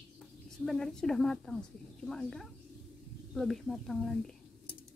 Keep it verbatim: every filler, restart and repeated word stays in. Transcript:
Sebenarnya sudah matang sih, cuma agak lebih matang lagi.